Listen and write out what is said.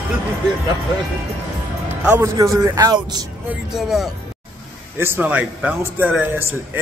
I was gonna say, ouch. What are you talking about? It smelled like bounce that ass and